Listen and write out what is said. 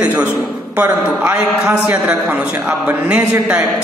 જોશું, પરંતુ આ એક ખાસ યાદ રાખવાનું છે, આ બંને જે ટાઈપ.